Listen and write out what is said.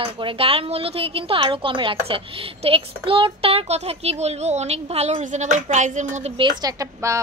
করে, গায়ের মূল্য থেকে কিন্তু আরও কমে রাখছে। তো এক্সপ্লোরটার কথা কি বলবো, অনেক ভালো রিজনেবল প্রাইসের মধ্যে বেস্ট একটা।